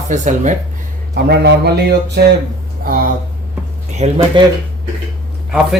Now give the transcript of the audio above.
Face helmet আমরা normally হচ্ছে হেলমেটের half.